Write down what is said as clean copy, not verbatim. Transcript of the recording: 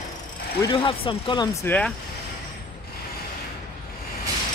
We do have some columns there.